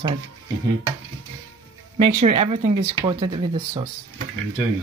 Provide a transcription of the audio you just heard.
Side. Make sure everything is coated with the sauce. I'm doing.